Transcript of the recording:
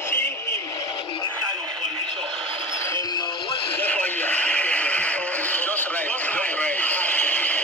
Seeing him in this kind of condition, then what is there for here? Just right, just right.